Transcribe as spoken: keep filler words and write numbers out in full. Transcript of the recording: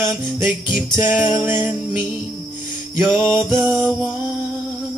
They keep telling me you're the one.